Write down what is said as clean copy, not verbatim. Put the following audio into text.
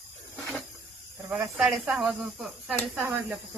तर बघा, 6:30 वाजल्यापासून.